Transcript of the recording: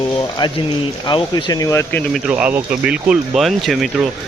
આજની આવક વિશેની વાત કરીએ તો મિત્રો, આવક તો બિલકુલ બંધ છે મિત્રો.